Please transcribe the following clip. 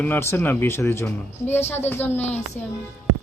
জন্য আসছেন না বিয়ে শাদীর জন্য? বিয়ে শাদীর জন্য আইছি আমি।